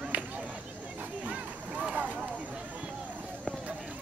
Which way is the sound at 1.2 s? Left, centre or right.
Right.